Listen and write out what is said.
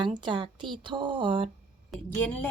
ลังจากที่ทอดเย็นแล้